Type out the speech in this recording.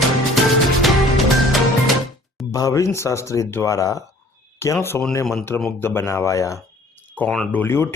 ભાવિન શાસ્ત્રી દ્વારા ક્યાં સૌને મંત્રમુગ્ધ બનાવાયા? કોણ ડોલી.